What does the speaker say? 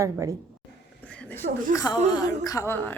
বাড়ি। শুধু খাওয়ার খাওয়ার।